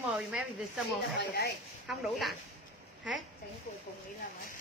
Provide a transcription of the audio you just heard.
M dùm em thì size M hết rồi. Không đủ tặng. Hết. Tránh cuối cùng đi là mấy.